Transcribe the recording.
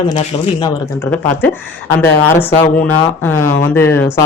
அந்த நேரத்தில் வந்து என்ன வருதுன்றதை பார்த்து அந்த அரசா ஊனா வந்து.